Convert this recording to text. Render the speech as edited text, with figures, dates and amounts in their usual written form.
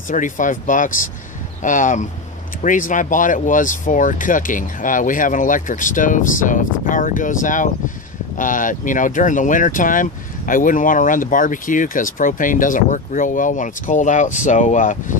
35 bucks. Reason I bought it was for cooking. We have an electric stove, so if the power goes out, you know, during the winter time, I wouldn't want to run the barbecue because propane doesn't work real well when it's cold out. So